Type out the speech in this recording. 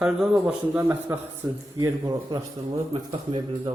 Koridorun o başında mətbəx üçün yer quraşdırılıb, mətbəx mebeli də.